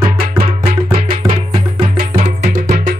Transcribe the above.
(no speech)